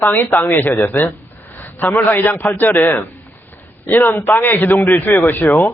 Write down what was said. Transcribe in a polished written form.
땅이 땅 위에 세워졌어요. 사무엘상 2장 8절에 이는 땅의 기둥들이 주의 것이요.